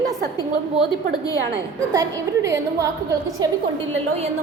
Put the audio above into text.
എല്ലാ സത്യങ്ങളും ബോധ്യപ്പെടുകയാണ്. താൻ ഇവരുടെയൊന്നും വാക്കുകൾക്ക് ചെവി കൊണ്ടില്ലല്ലോ എന്ന്.